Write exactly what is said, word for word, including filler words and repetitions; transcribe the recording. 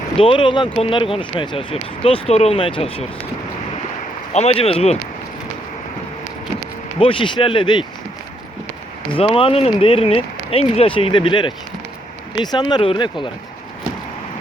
Doğru olan konuları konuşmaya çalışıyoruz. Dost doğru olmaya çalışıyoruz. Amacımız bu. Boş işlerle değil. Zamanının değerini en güzel şekilde bilerek, insanlara örnek olarak.